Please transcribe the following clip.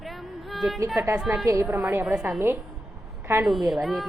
જેટલી ખટાશ નાખીએ એ પ્રમાણે આપણે સામે ખાંડ ઉમેરવાની.